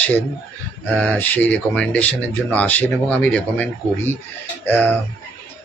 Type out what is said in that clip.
আসেন, সেই রেকমেন্ডেশনের জন্য আসেন এবং আমি রেকমেন্ড করি।